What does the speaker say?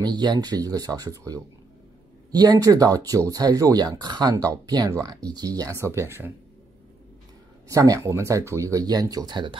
们腌制1个小时左右，腌制到韭菜肉眼看到变软以及颜色变深。下面我们再煮一个腌韭菜的汤。